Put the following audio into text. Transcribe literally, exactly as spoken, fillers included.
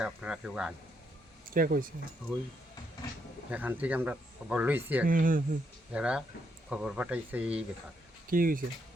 আপনারা কেউ আন। কে কইছে? ওই এখান থেকে আমরা খবর লইছি আর কি। হুম হুম হুম এরা খবর পাঠাইছে এই ব্যাপার। কি হয়েছে?